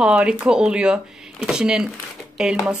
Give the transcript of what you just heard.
Harika oluyor. İçinin elması.